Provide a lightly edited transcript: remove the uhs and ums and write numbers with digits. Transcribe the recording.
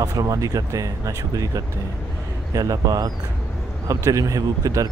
नाफरमानी करते हैं, ना शुक्री करते हैं। या अल्लाह पाक, हम तेरे महबूब के दर।